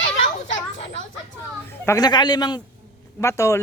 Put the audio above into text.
Pag nakalimang bato,